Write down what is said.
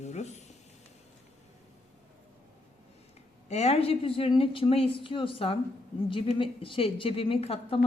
Eğer cep üzerine çıma istiyorsan cebimi katlama.